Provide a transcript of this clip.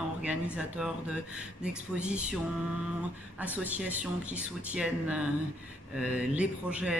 Organisateurs d'expositions, associations qui soutiennent les projets.